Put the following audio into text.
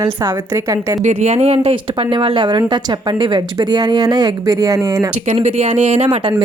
సావిత్రి కంటే. బిర్యానీ అంటే ఇష్టపడిన వాళ్ళు ఎవరుంటారు చెప్పండి. వెజ్ బిర్యానీ అయినా, ఎగ్ బిర్యానీ అయినా, చికెన్ బిర్యానీ అయినా, మటన్.